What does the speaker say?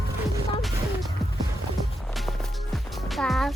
Так.